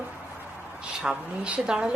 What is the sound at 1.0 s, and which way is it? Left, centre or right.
Speech, centre.